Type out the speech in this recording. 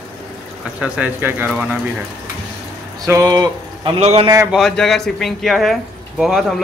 अच्छा साइज का एक अरवाना भी है। सो हम लोगों ने बहुत जगह शिपिंग किया है, बहुत हम।